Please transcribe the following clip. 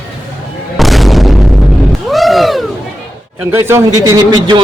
Yan guys, oh, hindi tinipid yung